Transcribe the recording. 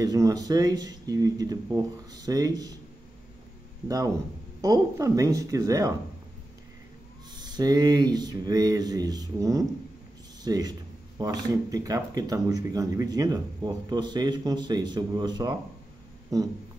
1 a 6 dividido por 6 dá 1. Ou também, se quiser, ó, 6 vezes 1 sexto. Posso simplificar porque está multiplicando e dividindo. Cortou 6 com 6, sobrou só 1.